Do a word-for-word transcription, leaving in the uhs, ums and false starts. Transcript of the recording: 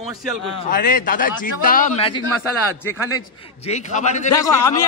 আরে দাদা, জিদ্দা ম্যাজিক মশলা, যেখানে যেই খাবার দেখো আমি।